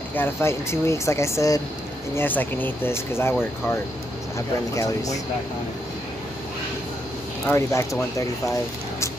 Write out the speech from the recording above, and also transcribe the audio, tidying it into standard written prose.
Got a fight in 2 weeks, like I said. And yes, I can eat this because I work hard. So I burn the calories. Weight back on it. Already back to 135.